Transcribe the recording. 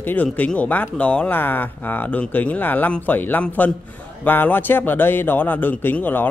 Cái đường kính của bát đó là đường kính là 5,5 phân. Và loa chép ở đây đó là đường kính của nó.